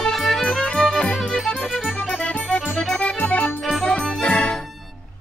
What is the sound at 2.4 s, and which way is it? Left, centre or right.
Music, left.